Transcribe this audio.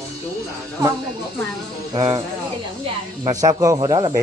Con một mà. À, mà sao cô hồi đó là bị?